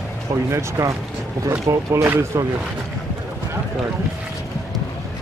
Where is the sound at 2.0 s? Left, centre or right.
Right.